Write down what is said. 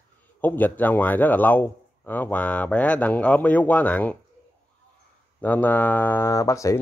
Hút dịch ra ngoài rất là lâu và bé đang ốm yếu quá nặng, nên bác sĩ.